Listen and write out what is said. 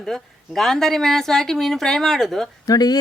ಗಾಂಧಾರಿ ಮೆಣಸು ಹಾಕಿ ಮೀನು ಫ್ರೈ ಮಾಡೋದು ನೋಡಿ. ಈ.